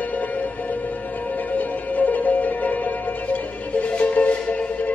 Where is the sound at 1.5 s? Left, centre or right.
Left.